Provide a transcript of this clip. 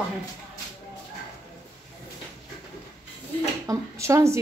شلون؟